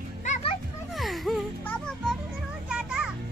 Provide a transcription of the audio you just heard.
बाबा, बाबा, बंद करो दादा।